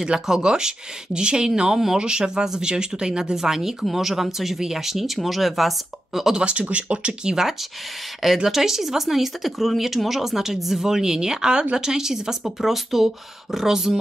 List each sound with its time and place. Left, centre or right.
0.0 s speech: centre
6.3 s speech: right
8.5 s speech: centre